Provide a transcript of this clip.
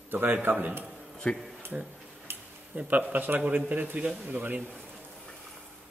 Toca el cable, ¿no? Sí. Pasa la corriente eléctrica y lo calienta.